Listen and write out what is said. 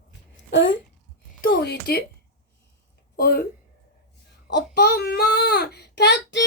에? 또 어디지? 어? 아빠, 엄마, 패트.